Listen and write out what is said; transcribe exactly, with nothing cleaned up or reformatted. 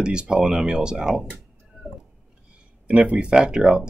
These polynomials out. And if we factor out